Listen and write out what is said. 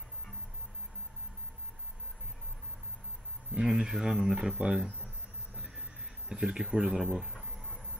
Ну ніфіга, ну не припаює. Я тільки хуже зробив.